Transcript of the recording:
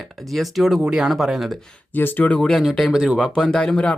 GSTയോട് കൂടിയാണ് പറയുന്നത്. GSTയോട് കൂടി 550 രൂപ. അപ്പോൾ എന്തായാലും ഒരു